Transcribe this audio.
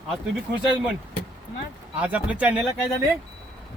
आज तुम्ही खुश आहेस म्हण. मग? आज आपल्या चॅनेलला काय झाले?